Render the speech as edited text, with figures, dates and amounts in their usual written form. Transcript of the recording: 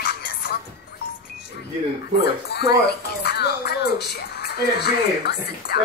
Get in the porch. Porch. And then.